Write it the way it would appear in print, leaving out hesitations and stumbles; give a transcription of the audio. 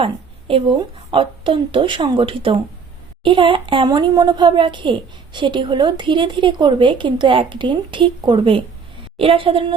এবং অত্যন্ত সংগঠিত। এরা এমনই মনোভাব রাখে, সেটি হলো ধীরে ধীরে করবে কিন্তু একদিন ঠিক করবে। এরা সাধারণত।